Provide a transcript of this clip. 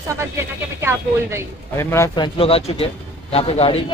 समझ लेना कि मैं क्या बोल रही हूँ। अभी हमारा फ्रेंड्स लोग आ चुके हैं यहाँ पे गाड़ी।